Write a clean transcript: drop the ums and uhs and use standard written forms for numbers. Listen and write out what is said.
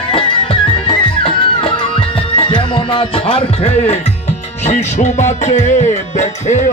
কেমন আছাড় খেয়ে শিশু বাঁচে দেখে।